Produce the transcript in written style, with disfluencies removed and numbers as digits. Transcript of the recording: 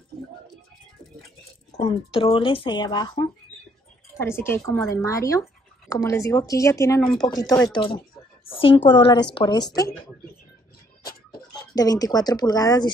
Controles ahí abajo. Parece que hay como de Mario. Como les digo, aquí ya tienen un poquito de todo. $5 por este. De 24 pulgadas.